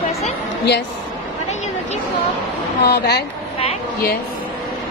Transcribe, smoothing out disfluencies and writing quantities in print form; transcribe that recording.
Person? Yes. What are you looking for? Bag? Bag? Yes.